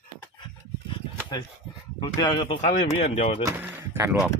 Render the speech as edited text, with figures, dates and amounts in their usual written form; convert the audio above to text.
ทุกเที่ยวก็ทุกครั้งที่มีอันเดียวเลย การออก